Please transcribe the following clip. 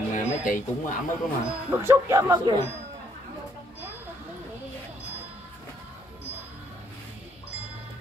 Mấy chị cũng ấm ức lắm hả? Bức xúc chứ ấm ức gì.